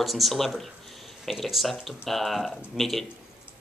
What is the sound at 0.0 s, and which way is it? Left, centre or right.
Speech, centre.